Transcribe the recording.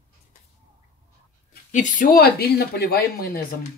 И все обильно поливаем майонезом.